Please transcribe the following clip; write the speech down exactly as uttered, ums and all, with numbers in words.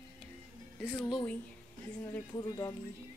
This is Louie. He's another poodle doggy.